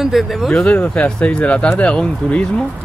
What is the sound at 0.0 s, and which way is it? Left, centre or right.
Speech, centre.